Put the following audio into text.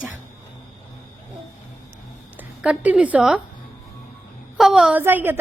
কাটটি নিছ? হব যাই।